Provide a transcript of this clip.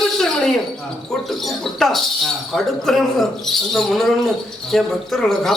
கூட்டு கூப்பிட்டா அடுத்த நிமிஷம் அந்த முன்னர்னு என் பக்தர்களை.